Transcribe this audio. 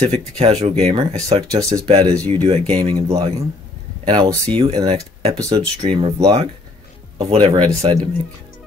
Civic the Casual Gamer. I suck just as bad as you do at gaming and vlogging. And I will see you in the next episode, stream, or vlog of whatever I decide to make.